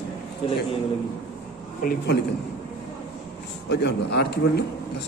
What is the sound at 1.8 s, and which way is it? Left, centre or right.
Speech, left.